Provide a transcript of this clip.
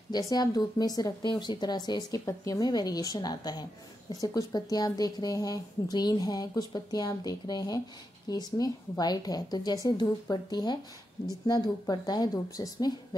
जैसे आप धूप में इसे रखते हैं उसी तरह से इसकी पत्तियों में वेरिएशन आता है। जैसे कुछ पत्तियां आप देख रहे हैं ग्रीन है, कुछ पत्तियां आप देख रहे हैं कि इसमें वाइट है। तो जैसे धूप पड़ती है, जितना धूप पड़ता है धूप से इसमें।